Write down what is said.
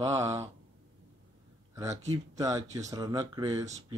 رقیب ته چې سره نکړې سپین.